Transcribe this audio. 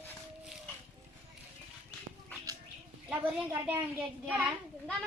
எல்லா பொருளையும் கரெக்டாக வாங்கி வச்சுட்டியாடா?